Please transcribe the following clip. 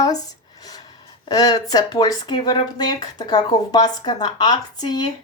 Ось. Це польський виробник, така ковбаска на акції.